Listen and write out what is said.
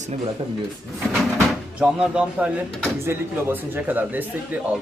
Bırakabiliyorsunuz. Camlar damperli, 150 kilo basınca kadar destekli.